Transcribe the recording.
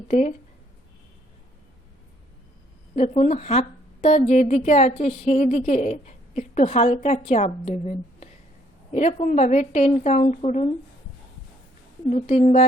দেখুন, হাতটা যেদিকে আছে সেই দিকে একটু হালকা চাপ দেবেন। এরকমভাবে 10 কাউন্ট করুন, দু তিনবার।